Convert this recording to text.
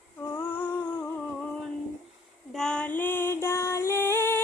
ও ডালে ডালে।